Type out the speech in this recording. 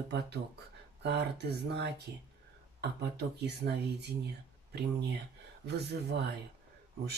Поток, карты, знаки, а поток ясновидения при мне вызываю.